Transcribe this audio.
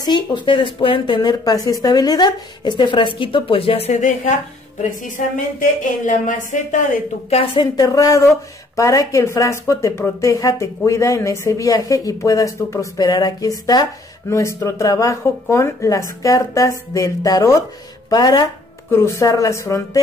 Así ustedes pueden tener paz y estabilidad. Este frasquito pues ya se deja precisamente en la maceta de tu casa enterrado para que el frasco te proteja, te cuida en ese viaje y puedas tú prosperar. Aquí está nuestro trabajo con las cartas del tarot para cruzar las fronteras.